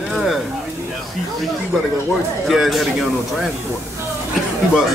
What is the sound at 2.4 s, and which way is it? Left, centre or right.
Speech, centre.